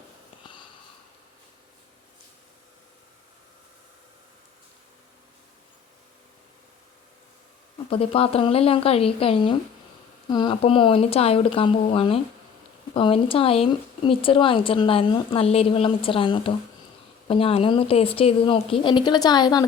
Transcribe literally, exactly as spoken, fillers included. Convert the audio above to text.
അപ്പോൾ ഇത് പാത്രങ്ങളെല്ലാം കഴുകി കഴിഞ്ഞു. അപ്പോൾ മോന് ചായ കൊടുക്കാൻ പോവുകയാണ്. അപ്പോൾ അവന് ചായയും മിച്ചർ വാങ്ങിച്ചിട്ടുണ്ടായിരുന്നു. നല്ല എരിവുള്ള മിച്ചറായിരുന്നു കേട്ടോ. അപ്പോൾ ഞാനൊന്ന് ടേസ്റ്റ് ചെയ്ത് നോക്കി. എനിക്കുള്ള ചായ തണു.